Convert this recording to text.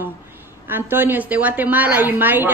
Antonio es de Guatemala y Mayra.